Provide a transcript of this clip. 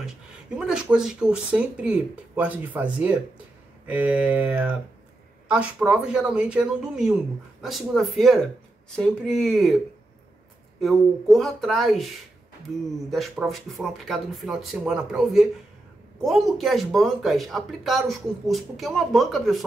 E uma das coisas que eu sempre gosto de fazer é: as provas geralmente é no domingo. Na segunda-feira, sempre eu corro atrás das provas que foram aplicadas no final de semana para eu ver como que as bancas aplicaram os concursos, porque uma banca, pessoal,